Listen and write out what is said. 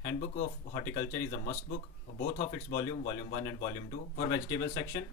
Handbook of Horticulture is a must book, both of its volume, volume 1 and volume 2. For vegetable section.